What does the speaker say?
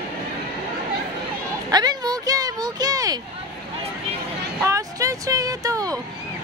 अबे वो क्या है, वो क्या है? ऑस्ट्रिच है ये तो।